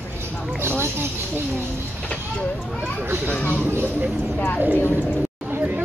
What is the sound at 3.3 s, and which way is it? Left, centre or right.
Speech, left.